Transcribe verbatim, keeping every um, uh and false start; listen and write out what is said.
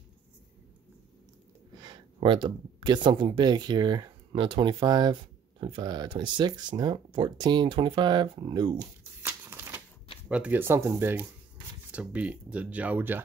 We're at to get something big here. No twenty-five, twenty-five, twenty-six, no. fourteen, twenty-five, no. We're at to get something big to beat the Georgia.